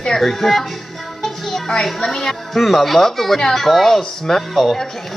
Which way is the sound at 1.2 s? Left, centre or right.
Centre.